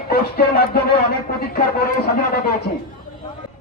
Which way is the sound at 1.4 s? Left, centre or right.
Left.